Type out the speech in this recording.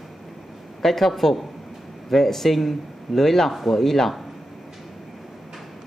Cách khắc phục: vệ sinh lưới lọc của y lọc.